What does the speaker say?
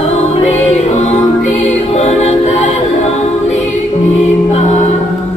We won't be one of the lonely people.